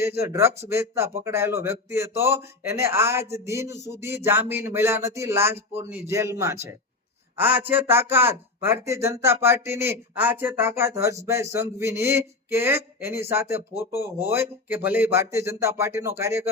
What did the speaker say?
Drugs વેચતા પકડાયેલો વ્યક્તિ હતો, એને આજ દિન સુધી જામીન મળ્યા નથી, લાજપોરની જેલમાં છે. આ છે તાકાત ભારતીય જનતા પાર્ટીની, આ છે તાકાત હર્ષભાઈ સંઘવીની કે એની સાથે ફોટો હોય કે ભલે ભારતીય જનતા પાર્ટીનો કાર્યકર.